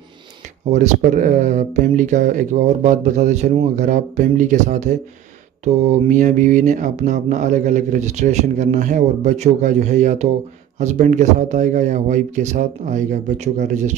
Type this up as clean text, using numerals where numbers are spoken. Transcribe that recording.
और इस पर फैमिली का एक और बात बताते चलूँ, अगर आप फैमिली के साथ है तो मियाँ बीवी ने अपना अपना अलग अलग रजिस्ट्रेशन करना है और बच्चों का जो है या तो हस्बैंड के साथ आएगा या वाइफ के साथ आएगा बच्चों का रजिस्ट्रेशन।